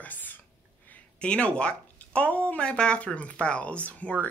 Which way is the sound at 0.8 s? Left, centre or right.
Left.